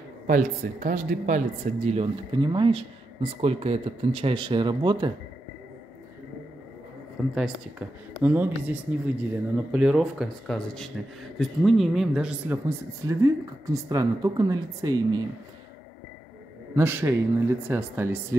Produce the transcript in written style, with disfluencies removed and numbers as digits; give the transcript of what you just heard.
Пальцы, каждый палец отделен. Ты понимаешь, насколько это тончайшая работа? Фантастика. Но ноги здесь не выделены, но полировка сказочная. То есть мы не имеем даже следов. Мы следы, как ни странно, только на лице имеем. На шее и на лице остались следы.